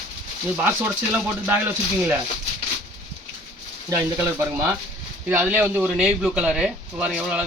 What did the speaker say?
இது பாக்ஸ் உடச்சி இதெல்லாம் போட்டு பேக்கில் வச்சுருக்கீங்களே. இந்த கலர் பாருங்கம்மா. இது அதுலேயே வந்து ஒரு navy blue colour பாருங்க, எவ்வளோ அழகா.